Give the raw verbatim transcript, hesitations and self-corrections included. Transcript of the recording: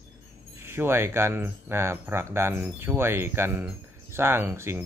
ช่วยกันนะผลักดันช่วยกันสร้างสิ่ง